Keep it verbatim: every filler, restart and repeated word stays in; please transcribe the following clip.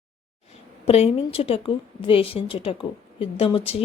ప్రేమించుటకు, ద్వేషించుటకు, యుద్ధము.